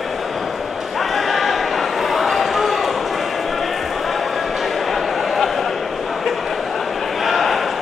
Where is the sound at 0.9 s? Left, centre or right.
Centre.